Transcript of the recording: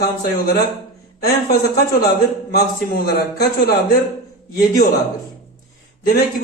Tam sayı olarak en fazla kaç olabilir? Maksimum olarak kaç olabilir? 7 olabilir. Demek ki